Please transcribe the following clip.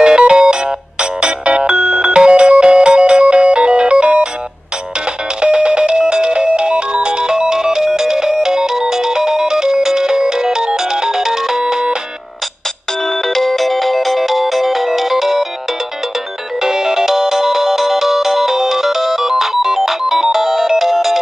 (no speech)